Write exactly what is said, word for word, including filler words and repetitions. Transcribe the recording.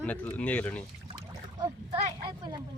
না তো নিয়ে গেল নি। ও, এই, এই, পেলাম।